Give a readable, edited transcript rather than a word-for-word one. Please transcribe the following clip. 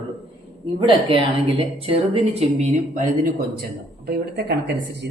ഇവിടൊക്കെ ആണെങ്കിൽ ചെറുതിന് ചെമ്മീനും വലുതിന് കൊഞ്ചെന്നും. അപ്പോൾ ഇവിടുത്തെ കണക്കനുസരിച്ച്.